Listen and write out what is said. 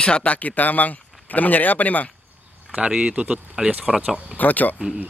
Wisata kita, Mang. Kita mau nyari apa nih, Mang? Cari tutut alias kroco. Kroco.